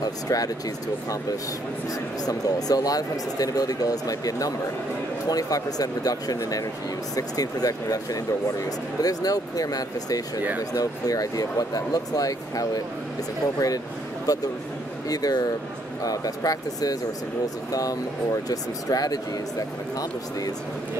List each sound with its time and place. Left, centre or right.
0.0 s speech: left
2.2 s speech: left
15.0 s speech: left